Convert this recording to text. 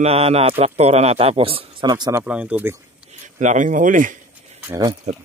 Na traktora na tapos sanap-sanap lang yung tubig. Wala kaming mahuli. Meron.